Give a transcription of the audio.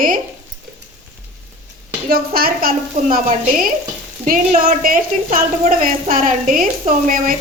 ఇది ఒకసారి కలుపుకుందామండి. దీనిలో టేస్టింగ్ సాల్ట్ కూడా వేస్తారండి. సో మేమైతే